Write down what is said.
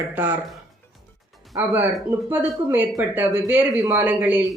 அவர் 30க்கும் மேற்பட்ட வெவ்வேறு விமானங்களில்.